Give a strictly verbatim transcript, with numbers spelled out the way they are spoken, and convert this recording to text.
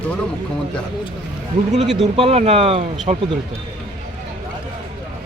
হলো মুখ্যমন্ত্রী হাত। রুটগুলো কি দূরপাল্লা না স্বল্প দূরত্ব?